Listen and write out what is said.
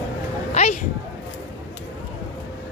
Ay!